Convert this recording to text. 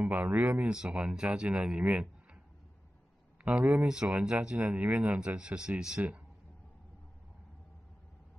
我们把 Realme 手环加进来里面，那 Realme 手环加进来里面呢，再测试一次。